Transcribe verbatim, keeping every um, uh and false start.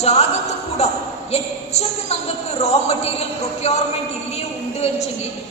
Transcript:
ಜಾಗತ್ತು ಕೂಡ ಹೆಚ್ಚಕ್ಕೆ ನಂಗಕ್ಕೆ raw material procurement ಇಲ್ಲಿಯೇ ಉಂಡು ಅಂಚಂಗಿ.